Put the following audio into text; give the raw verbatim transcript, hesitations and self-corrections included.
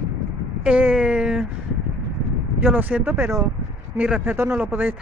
Eh, yo lo siento, pero mi respeto no lo podéis